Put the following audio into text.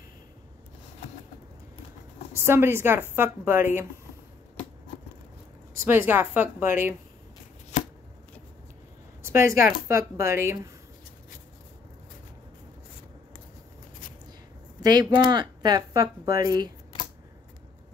Somebody's got a fuck buddy. Somebody's got a fuck buddy. Somebody's got a fuck buddy. They want that fuck buddy.